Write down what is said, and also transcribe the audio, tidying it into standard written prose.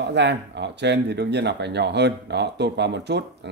Rõ ràng ở trên thì đương nhiên là phải nhỏ hơn. Đó, tụt vào một chút.